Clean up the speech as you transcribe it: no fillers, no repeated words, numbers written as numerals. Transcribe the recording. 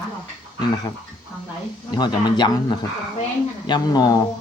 นี่นะครับ เดี๋ยวเราจะมายำนะครับ ยำหน่อ